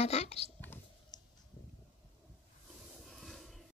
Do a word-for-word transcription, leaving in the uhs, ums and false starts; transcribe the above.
That.